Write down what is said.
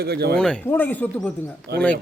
பூனை. பூனைக்கு சொத்து பத்துங்க. பூனை.